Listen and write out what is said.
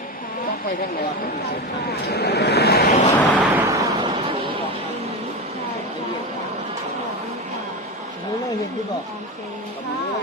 ต้องไปทางไหน เลยเห็นที่บอก ค่ะ